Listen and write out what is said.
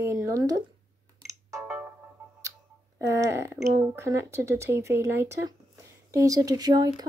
In London. We'll connect to the TV later. These are the Joy-Con.